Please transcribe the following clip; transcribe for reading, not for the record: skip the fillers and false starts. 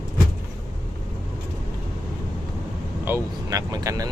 เอาหนักเหมือนกันนะ